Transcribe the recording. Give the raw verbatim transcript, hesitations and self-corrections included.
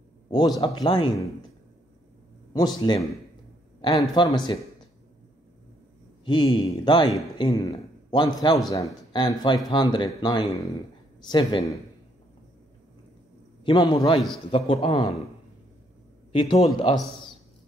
Was a blind Muslim and pharmacist. He died in one thousand five hundred ninety-seven. He memorized the Quran. He told us.